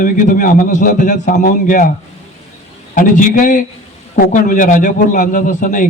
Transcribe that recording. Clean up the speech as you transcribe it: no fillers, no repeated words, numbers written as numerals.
की तुम्ही आम्हाला सुद्धा त्याच्यात सामावून घ्या. आणि जी काही कोकण म्हणजे राजापूर लांजाच असं नाही.